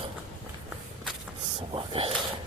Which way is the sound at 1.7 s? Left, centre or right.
Right.